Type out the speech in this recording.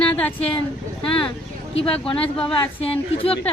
আছেন, হ্যাঁ, কিংবা গণেশ বাবা আছেন, কিছু একটা।